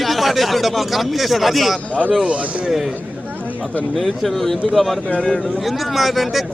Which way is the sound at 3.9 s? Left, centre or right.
Centre.